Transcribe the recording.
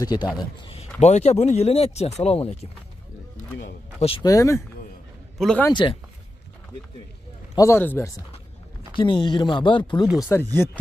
Ketadi. Boy aka, buni yili nechi? Assalomu alaykum. 21. Qo'shib qo'yaymi? Yo'q. Puli qancha? 7000. Bozoringiz bersin. 2021, puli, do'stlar, 7.